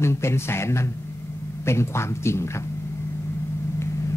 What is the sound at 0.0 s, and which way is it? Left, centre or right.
Speech, left.